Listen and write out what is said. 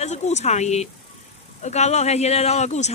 这是古苍蝇，我刚老汉现在到了古苍。